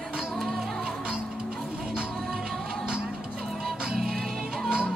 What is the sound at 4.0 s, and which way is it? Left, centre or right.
Music, centre.